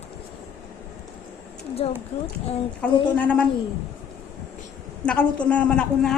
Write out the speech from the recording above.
So good and Nakaluto na naman. Nakaluto na naman ako na.